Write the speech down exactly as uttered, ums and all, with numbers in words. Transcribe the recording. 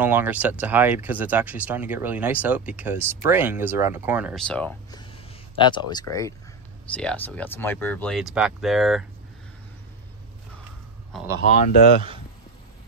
No longer set to high because it's actually starting to get really nice out because spring is around the corner, so that's always great. So yeah, so we got some wiper blades back there. Oh, the Honda.